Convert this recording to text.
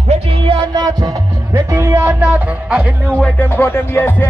Ready or not, ready or not. Anywhere them go, them yes.